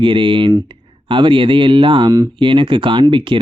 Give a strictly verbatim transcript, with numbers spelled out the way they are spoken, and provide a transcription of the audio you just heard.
அவர் எதையெல்லாம் எனக்கு காண்பிக்கிறார்.